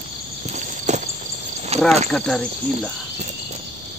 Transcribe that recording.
Raga dari gila.